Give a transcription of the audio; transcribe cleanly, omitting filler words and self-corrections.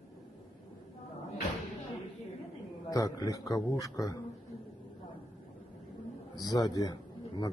Так, легковушка. Сзади.